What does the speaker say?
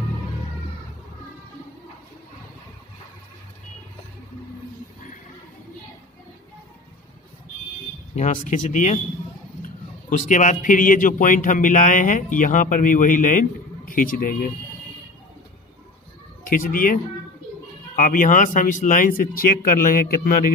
यहाँ से खींच दिए। उसके बाद फिर ये जो पॉइंट हम मिलाए हैं यहाँ पर भी वही लाइन खींच देंगे, खींच दिए। अब यहाँ से हम इस लाइन से चेक कर लेंगे कितना डिग्री।